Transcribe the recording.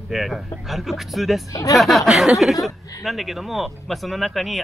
て、軽く苦痛です。乗ってる人なんだけども、まあ、その中に。